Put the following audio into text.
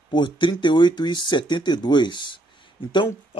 por 38,72. Então,